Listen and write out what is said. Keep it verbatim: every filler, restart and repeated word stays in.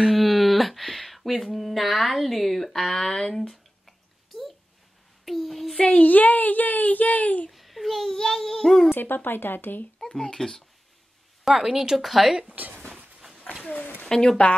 With Nalu and... Say yay, yay, yay! Yay, yay, yay. Say bye-bye, Daddy. Give me a kiss. Right, we need your coat and your bag.